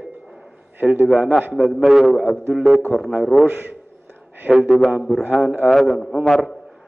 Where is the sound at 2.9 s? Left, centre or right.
Centre.